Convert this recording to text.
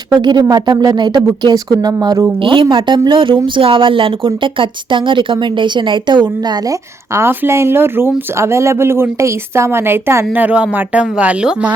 Pushpagiri మఠంలోనైతే book చేసుకున్నాం మా room. ఈ మఠంలో రూమ్స్ కావాలనుకుంటే ఖచ్చితంగా రికమెండేషన్ అయితే ఉండాలి. ఆఫ్లైన్ లో రూమ్స్ అవైలబుల్గా ఉంటే ఇస్తామని అయితే అన్నారు ఆ మఠం వాళ్ళు.